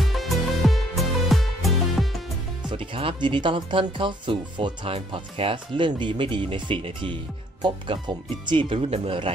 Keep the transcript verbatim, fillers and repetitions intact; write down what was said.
สวัสดีครับ ยินดีต้อนรับท่านเข้าสู่ โฟร์ Time Podcast เรื่องดีไม่ดีใน สี่ นาที พบกับผมอิจจี้เป็นผู้ดำเนินราย